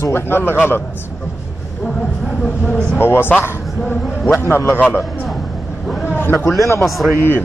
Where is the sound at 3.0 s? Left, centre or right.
Left.